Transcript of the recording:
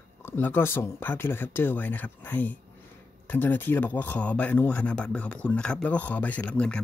แล้วก็ส่งภาพที่เรา capture ไว้นะครับ ให้ ท่านเจ้าหน้าที่เราบอกว่าขอใบอนุโมทนาบัตรใบขอบคุณนะครับ แล้วก็ขอใบเสร็จรับเงินการ